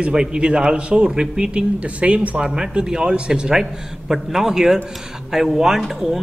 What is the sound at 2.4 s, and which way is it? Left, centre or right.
A man's voice, centre.